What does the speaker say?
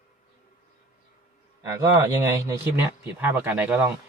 ก็ยังไงในคลิปนี้ผิดพลาดประการใดก็ต้อง